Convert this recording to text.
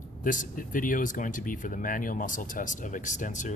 This video is going to be for the manual muscle test of extensor